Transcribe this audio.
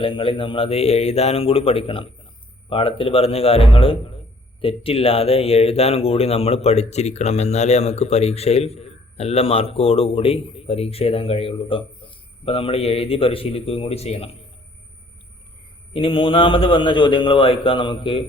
സ്ഥലങ്ങളിൽ നമ്മളത് എഴുതാനും കൂടി പഠിക്കണം. പാഠത്തിൽ പറഞ്ഞ കാര്യങ്ങൾ തെറ്റില്ലാതെ എഴുതാനും കൂടി നമ്മൾ പഠിച്ചിരിക്കണം. എന്നാലേ നമുക്ക് പരീക്ഷയിൽ നല്ല മാർക്കോടുകൂടി പരീക്ഷ എഴുതാൻ കഴിയുള്ളൂ കേട്ടോ. അപ്പോൾ നമ്മൾ എഴുതി പരിശീലിക്കുകയും കൂടി ചെയ്യണം. ഇനി മൂന്നാമത് വന്ന ചോദ്യങ്ങൾ വായിക്കാം നമുക്ക്.